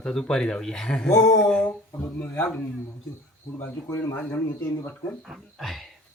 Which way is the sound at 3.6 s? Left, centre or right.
Left.